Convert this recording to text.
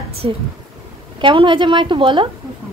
আচ্ছা, কেমন হয়েছে মা একটু বলো।